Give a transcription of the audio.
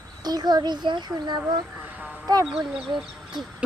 কি কবিতা শোনাবো তাই বলে দিচ্ছি।